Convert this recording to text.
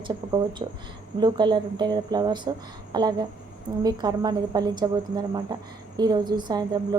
చెప్పుకోవచ్చు. Blue colour ఉంటాయి కదా ఫ్లవర్స్, అలాగా మీ కర్మ అనేది ఫలించబోతుంది అనమాట ఈరోజు సాయంత్రంలో.